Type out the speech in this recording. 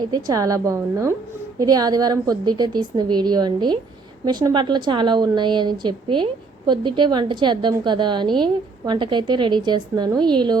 అయితే చాలా బాగున్నాం. ఇది ఆదివారం పొద్దుటే తీసిన వీడియో అండి. మిషన్ బట్టలు చాలా ఉన్నాయి అని చెప్పి పొద్దుటే వంట చేద్దాం కదా అని వంటకైతే రెడీ చేస్తున్నాను. ఈలో.